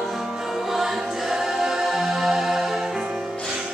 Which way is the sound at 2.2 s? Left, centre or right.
Centre.